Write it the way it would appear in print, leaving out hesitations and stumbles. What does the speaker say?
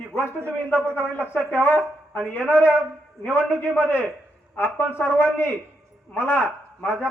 ही गोष्ट तुम्ही इंदापूरकरांनी लक्षात ठेवा आणि येणाऱ्या निवडणुकीमध्ये आपण सर्वांनी मला माझ्या.